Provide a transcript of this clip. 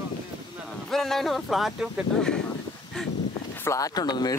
ഇവരെന്നാ flat കെട്ടിടം. Flat ഉണ്ടോ?